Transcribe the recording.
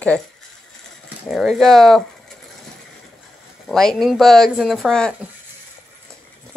Okay, here we go. Lightning bugs in the front.